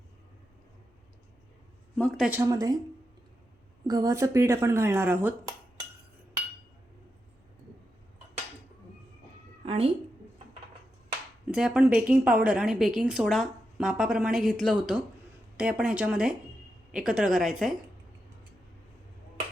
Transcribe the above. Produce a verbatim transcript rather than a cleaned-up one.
मग त्याच्यामध्ये गव्हाचं पीठ आपण घालणार आहोत आणि जे आपण बेकिंग पावडर आणि बेकिंग सोडा मापाप्रमाणे घेतलं होतं ते आपण ह्याच्यामध्ये एकत्र करायचं आहे.